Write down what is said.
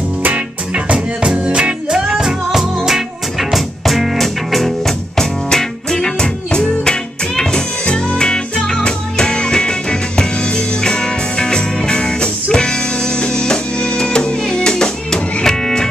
Never alone. When you get in the zone, yeah. You wanna dance, swing.